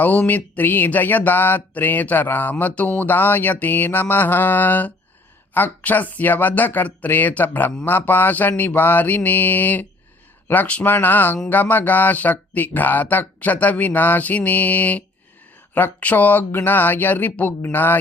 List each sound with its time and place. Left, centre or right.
0.0 s speech: left